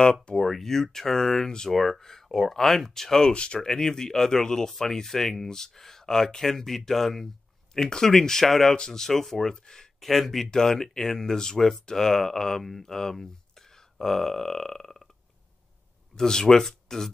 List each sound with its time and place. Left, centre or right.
0.0 s speech: centre
0.4 s speech: centre
1.7 s speech: centre
3.3 s speech: left
3.6 s speech: centre
10.0 s speech: centre
10.5 s speech: centre
16.2 s speech: centre